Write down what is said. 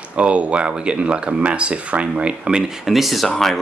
Oh wow, we're getting like a massive frame rate. I mean, and this is a high